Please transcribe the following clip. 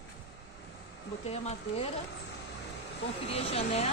Botei a madeira, conferi a janela.